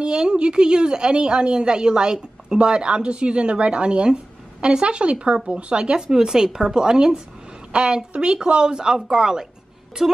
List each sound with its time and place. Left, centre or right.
0.0 s a woman's voice: right
4.1 s a sound: right
4.8 s a woman's voice: right
5.9 s speech: right
7.7 s a woman's voice: right
10.0 s speech: centre